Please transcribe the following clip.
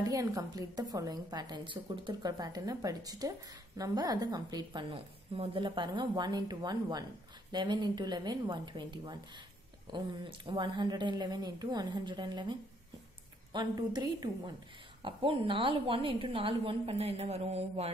And complete the following pattern. So கொடுத்துருக்கிற பேட்டர்னை படிச்சுட்டு நம்ம அதை கம்ப்ளீட் பண்ணோம். முதல்ல பாருங்கள், 1 into 1 1, 11 into 11 121, 111 into 111 12321. அப்போது 4 1 இன்ட்டு 4 1 பண்ணால் என்ன வரும்? 1.